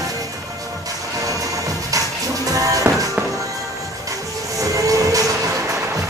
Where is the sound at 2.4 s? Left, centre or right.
Right.